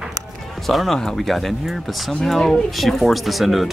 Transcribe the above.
So I don't know how we got in here, but somehow she forced us into a